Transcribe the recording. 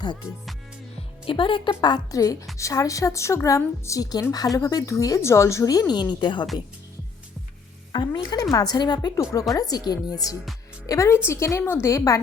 থাকে। এবার একটা পাত্রে 750 গ্রাম চিকেন ভালোভাবে ধুয়ে জল ঝরিয়ে নিয়ে নিতে হবে। আমি এখানে মাঝারি মাপের টুকরো করা চিকেন নিয়েছি। এবার ওই চিকেনের মধ্যে বানিয়ে